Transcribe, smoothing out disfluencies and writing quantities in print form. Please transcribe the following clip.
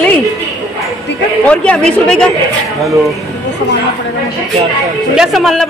नहीं और क्या 20 रुपए का? हेलो, क्या संभालना?